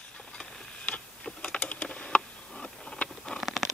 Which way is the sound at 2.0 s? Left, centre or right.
Centre.